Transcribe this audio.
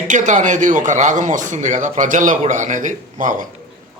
ఐక్యత అనేది ఒక రాగం వస్తుంది కదా ప్రజల్లో కూడా అనేది మా.